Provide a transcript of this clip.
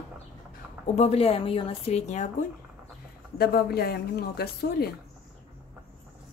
Убавляем ее на средний огонь, добавляем немного соли.